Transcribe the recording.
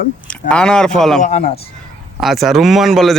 আনার ফল। আনার। আচ্ছা, রুম্মান বলে।